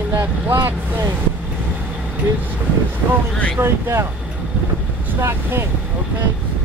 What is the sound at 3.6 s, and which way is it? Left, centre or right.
Speech, right.